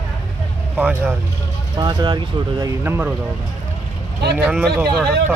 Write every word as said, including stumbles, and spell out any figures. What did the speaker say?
पाँच हज़ार की। पाँच हज़ार की छूट हो जाएगी। नंबर बताओ। निन्यानवे दो सौ अठहत्तर।